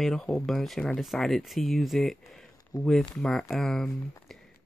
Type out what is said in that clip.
Made a whole bunch and I decided to use it with my